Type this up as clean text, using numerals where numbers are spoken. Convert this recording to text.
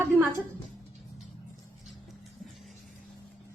Macet.